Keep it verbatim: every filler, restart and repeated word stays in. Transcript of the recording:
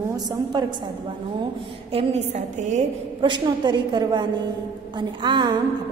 સંપર્ક સાધવાનો, એમની સાથે પ્રશ્નોત્તરી કરવાની અને આમ.